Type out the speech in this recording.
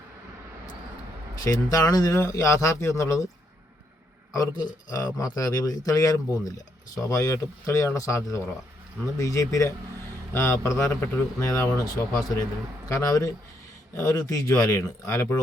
പക്ഷെ എന്താണ് ഇതിന് യാഥാർത്ഥ്യം എന്നുള്ളത് അവർക്ക് മാത്രമേ അറിയാൻ, തെളിയാനും പോകുന്നില്ല. സ്വാഭാവികമായിട്ടും തെളിയാനുള്ള സാധ്യത കുറവാണ്. അന്ന് BJPയുടെ പ്രധാനപ്പെട്ടൊരു നേതാവാണ് ശോഭാ സുരേന്ദ്രൻ. കാരണം അവർ ഒരു തീജ്വാലയാണ്. ആലപ്പുഴ.